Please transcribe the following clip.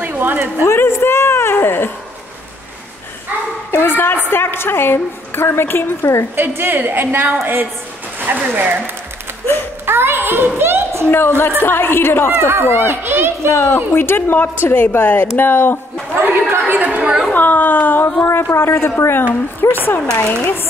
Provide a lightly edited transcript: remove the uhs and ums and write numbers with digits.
Wanted that. What is that? It was not snack time. Karma came for. It did, and now it's everywhere. I eat it? No, let's not eat it off the floor. No, we did mop today, but no. Oh, you got me the broom? Oh, Aurora brought her the broom. You're so nice.